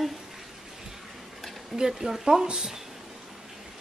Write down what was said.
Get your tongs.